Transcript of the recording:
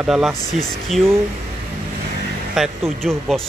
Adalah Siskiu T7 bos.